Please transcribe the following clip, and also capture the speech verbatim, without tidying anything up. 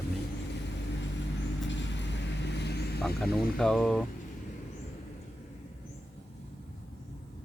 นี้ ฝั่งขนุนเขา